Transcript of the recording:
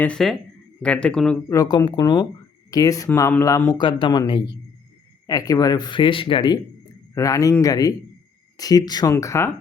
আছে। গাড়িতে কোনো রকম কোনো কেস, মামলা, মোকদ্দমা নেই। একেবারে ফ্রেশ গাড়ি, রানিং গাড়ি, সিট সংখ্যা।